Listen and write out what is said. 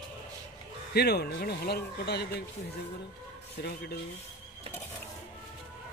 ফিরুন, ওখানে হলার কটা আছে একটু হিসেব করে সেরকম কেটে দেবো।